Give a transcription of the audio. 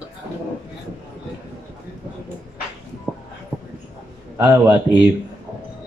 Ah, what if?